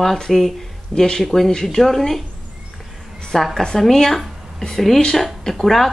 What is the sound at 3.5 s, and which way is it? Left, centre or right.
A woman's voice, centre.